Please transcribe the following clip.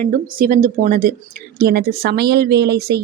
இரண்டும் சிவந்து போனது. எனது சமையல் வேலை.